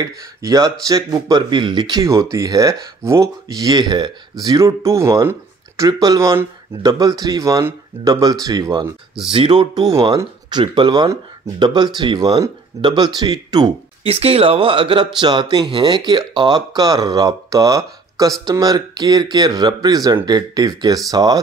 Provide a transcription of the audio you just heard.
या चेकबुक पर भी लिखी होती है, वो ये है 02111331331, 02111331332। इसके अलावा अगर आप चाहते हैं कि आपका राब्ता कस्टमर केयर के रिप्रेजेंटेटिव के साथ।